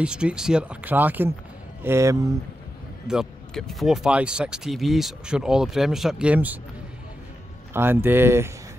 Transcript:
Streets here are cracking. They've got 4, 5, 6 TVs showing all the Premiership games, and.